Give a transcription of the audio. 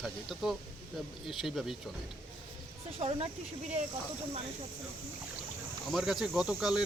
থাকে, এটা তো সেইভাবেই চলে এটা। স্যার, শরণার্থী শিবিরে কতজন মানুষ আছেন? আমার কাছে গতকালের।